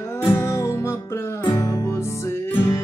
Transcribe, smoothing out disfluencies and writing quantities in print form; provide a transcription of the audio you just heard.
Alma pra você.